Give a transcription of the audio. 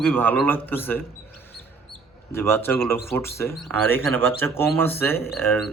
খুবই ভালো লাগতেছে যে বাচ্চাগুলো ফুটছে। আর এখানে বাচ্চা কম আছে, আর।